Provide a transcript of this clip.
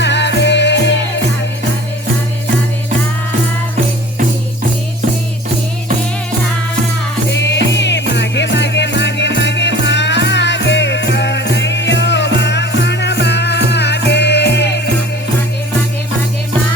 લાવે. લાવે લાવે લાવે લાવે લાવે, સીધી સીધીને લાવે. માગે માગે માગે માગે માગે, કનૈયો માખણ માગે. માગે માગે માગે.